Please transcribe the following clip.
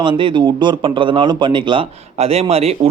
வந்து இது would work பண்ணுறதுனாலும் பண்ணிக்கலாம். அதே மாதிரி.